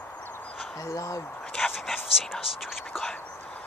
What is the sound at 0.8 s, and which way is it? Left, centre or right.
Speech, left.